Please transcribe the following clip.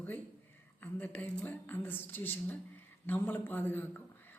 குகை அந்த டைமில் அந்த சுச்சுவேஷனில் நம்மளை பாதுகாக்கும்.